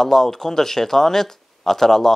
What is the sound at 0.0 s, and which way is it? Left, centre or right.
Speech, centre.